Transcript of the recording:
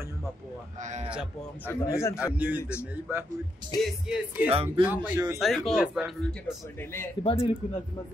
Nyumba poa. Picha poa mshuka. I'm new in the neighborhood. Yes. I'm being shown the neighborhood. Tuendelee. Si bado ilikuwa inazima.